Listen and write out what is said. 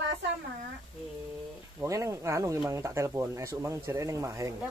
Selasa, Mak. Wonge ning nganu ki mang tak telepon, esuk mang jereke ning Maheng.